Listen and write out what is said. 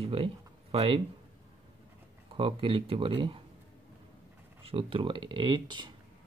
By 5, খকে লিখতে পারি 70 by 8।